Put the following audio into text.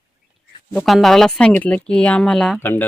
दुकानदाराला सांगितलं की आम्हाला.